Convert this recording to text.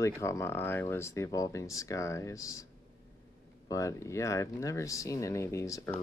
Really caught my eye was the Evolving Skies. But yeah, I've never seen any of these.